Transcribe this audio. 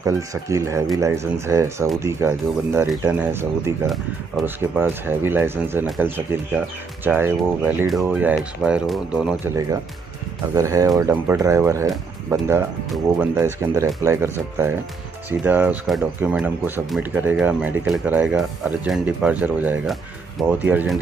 नकल Shakeel heavy licence है Saudi का, जो बंदा रिटर्न है सऊदी का और उसके पास हैवी लाइसेंस है नकल शकील का, चाहे वो वैलिड हो या एक्सपायर हो, दोनों चलेगा। अगर है और डंपर ड्राइवर है बंदा, तो वो बंदा इसके अंदर अप्लाई कर सकता है। सीधा उसका डॉक्यूमेंट हमको सबमिट करेगा, मेडिकल कराएगा, अर्जेंट डिपार्चर हो जाएगा, बहुत ही अर्जेंट।